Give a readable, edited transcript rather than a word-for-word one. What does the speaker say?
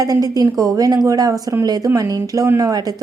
అదండి, దీనికి ఓవెన్ కూడా అవసరం లేదు. మన ఇంట్లో ఉన్న వాటితో.